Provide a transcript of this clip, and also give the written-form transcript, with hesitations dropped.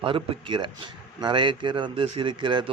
பருப்பு கீரை. நிறைய கீரை வந்து சிறுகீரை.